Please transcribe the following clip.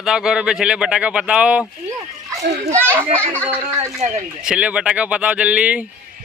પતાવો ગૌરવભાઈ, છેલ્લે બટાકા પતાવો, છેલ્લે બટાકા પતાવો જલ્દી.